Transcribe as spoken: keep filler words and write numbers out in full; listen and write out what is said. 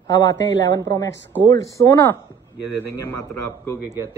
अब आते हैं eleven pro max gold सोना। ये दे देंगे मात्र आपको क्या कहते।